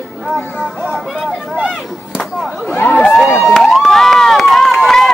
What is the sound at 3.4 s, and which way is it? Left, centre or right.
Crowd, centre.